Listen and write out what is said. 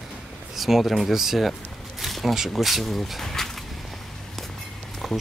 Смотрим, где все наши гости будут.